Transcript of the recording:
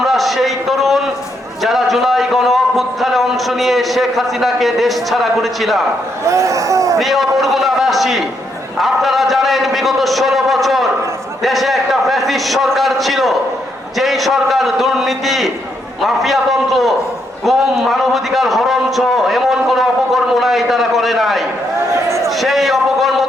আমরা সেই তরুণ যারা জুলাই গণ অভ্যুত্থানে অংশ নিয়ে শেখ হাসিনাকে দেশ ছাড়া করেছিলাম। প্রিয় বরগুনাবাসী, আপনারা জানেন বিগত 16 বছর দেশে একটা ফ্যাসিস্ট সরকার ছিল, যেই সরকার দুর্নীতি, মাফিয়াতন্ত্র, গুম, মানবাধিকার হরণ সহ এমন কোনো অপকর্ম নাই তারা করে নাই। সেই অপকর্ম।